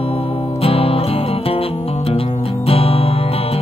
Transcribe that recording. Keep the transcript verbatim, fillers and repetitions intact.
Blue.